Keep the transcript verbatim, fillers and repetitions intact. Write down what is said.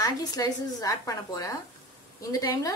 Maggi slices add பண்ண போகிறேன். இந்த டைமில்.